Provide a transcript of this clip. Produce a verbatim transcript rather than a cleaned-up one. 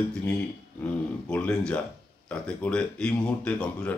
তিনি বললেন যা, তাতে করে এই মুহূর্তে কম্পিউটার।